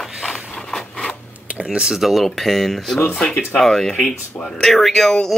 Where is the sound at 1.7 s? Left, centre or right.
Centre.